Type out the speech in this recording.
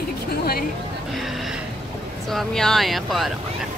क्यों आए? तो हम यहाँ आए हैं ख्वारा।